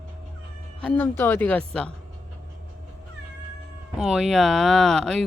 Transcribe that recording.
한 놈 또 어디 갔어? 어야.